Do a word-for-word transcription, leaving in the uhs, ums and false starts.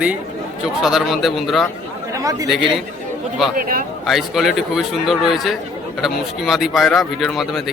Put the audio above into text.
চোখ সাদার মধ্যে বন্ধুরা দেখে নিন। বাহ, আইস কোয়ালিটি খুবই সুন্দর রয়েছে। একটা মুশকি মাদি পায়রা ভিডিওর মাধ্যমে।